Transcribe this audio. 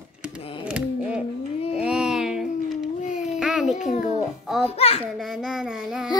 And it can go up. Na, na, na, na, na.